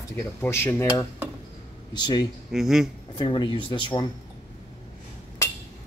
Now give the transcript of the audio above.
To get a bush in there. You see? Mm-hmm. I think I'm going to use this one.